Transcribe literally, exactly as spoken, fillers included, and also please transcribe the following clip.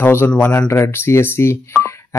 thousand one hundred C S C.